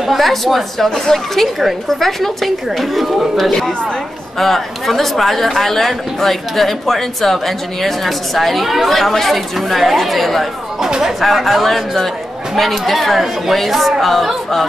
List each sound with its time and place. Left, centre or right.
0.2 s a woman's voice: centre
10.8 s speech: centre
11.3 s a woman's voice: centre